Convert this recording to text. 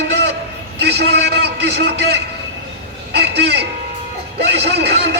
কিশোর এবং কিশোরকে একটি পরিসংখ্যান।